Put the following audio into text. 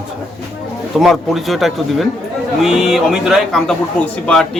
তোমার পরিচয়টা একটু দিবেন। মুই অমিত রায়, কামতাপুর প্রোগ্রেসিভ পার্টি।